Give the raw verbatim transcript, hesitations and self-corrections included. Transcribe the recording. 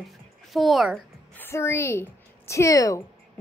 Four, three, two.